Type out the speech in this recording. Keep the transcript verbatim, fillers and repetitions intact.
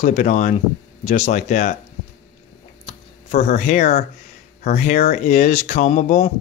Clip it on just like that. For her hair, her hair is combable.